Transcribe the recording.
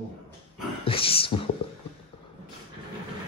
They just smell.